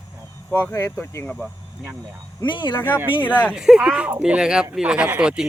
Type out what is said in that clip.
พอเคยเห็นตัวจริงหรือบ่ ยังแล้ว นี่แหละครับนี่แหละ นี่เลยครับนี่เลยครับตัวจริง